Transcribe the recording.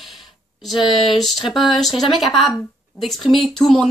Je serais jamais capable d'exprimer tout mon